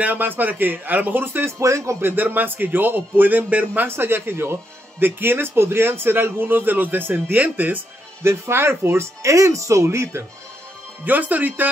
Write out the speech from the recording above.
Nada más para que a lo mejor ustedes pueden comprender más que yo o pueden ver más allá que yo de quiénes podrían ser algunos de los descendientes de Fire Force en Soul Eater. Yo hasta ahorita